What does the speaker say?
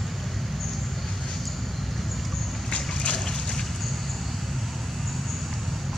(no speech)